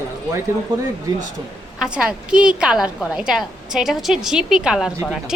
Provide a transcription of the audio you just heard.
হোয়াইটের উপরে green stone. আচ্ছা, কি কালার করা এটা? আচ্ছা, এটা হচ্ছে জিপি কালার করা।